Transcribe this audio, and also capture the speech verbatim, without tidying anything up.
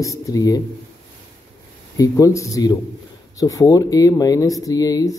three a equals zero. So four a minus three a is.